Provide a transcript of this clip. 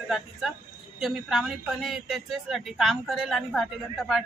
जातीचा, ते मी प्रामाणिकपणे त्याच्यासाठी काम करेल आणि भारतीय जनता पार्टी.